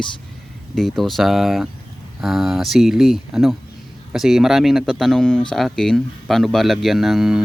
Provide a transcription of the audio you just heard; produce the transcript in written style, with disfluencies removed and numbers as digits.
Dito sa sili, ano. Kasi maraming nagtatanong sa akin paano ba lagyan ng